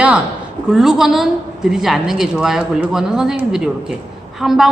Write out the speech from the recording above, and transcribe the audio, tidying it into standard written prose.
글루건은 드리지 않는 게 좋아요. 글루건은 선생님들이 이렇게 한 방울.